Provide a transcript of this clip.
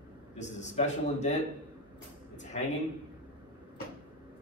This is a special indent. It's hanging.